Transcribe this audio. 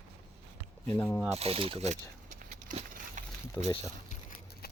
Yun ang apaw dito, guys. Ito, guys, oh.